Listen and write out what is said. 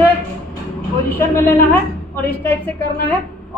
Position में लेना है और इस टाइप से करना है।